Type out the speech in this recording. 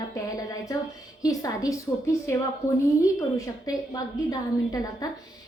प्यायला जायचं. ही साधी सोपी सेवा कोणीही करू शकते, अगदी 10 मिनटं लागतात.